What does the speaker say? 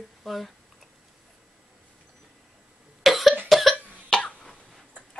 One.